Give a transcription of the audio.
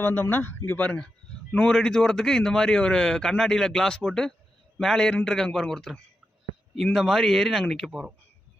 வந்தோம்னா இங்கே பாருங்கள், 100 அடி தூரத்துக்கு இந்த மாதிரி ஒரு கண்ணாடியில் கிளாஸ் போட்டு மேலே ஏறி நின்றுருக்காங்க பாருங்கள் ஒருத்தர். இந்த மாதிரி ஏறி நாங்கள் நிற்க போகிறோம்.